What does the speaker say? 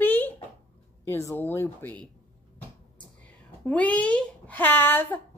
Is loopy. We have